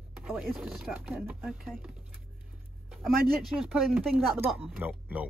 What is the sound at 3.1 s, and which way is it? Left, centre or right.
Speech, right.